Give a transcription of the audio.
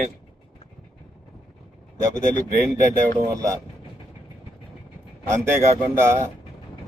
దెబ్బతగిలి brain dead అవ్వడం వల్ల, అంతేకాకుండా.